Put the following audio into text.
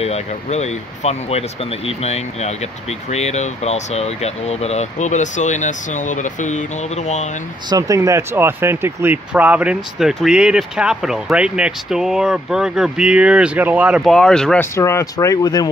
Like a really fun way to spend the evening. You know, get to be creative, but also get a little bit of silliness and a little bit of food and a little bit of wine. Something that's authentically Providence, the creative capital. Right next door, Burger Beers, got a lot of bars, restaurants right within